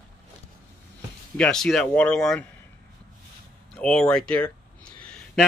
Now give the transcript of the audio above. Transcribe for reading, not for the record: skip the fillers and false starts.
You guys see that water line? All right there. Now,